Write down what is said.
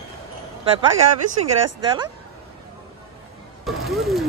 Vai pagar, viu, o ingresso dela?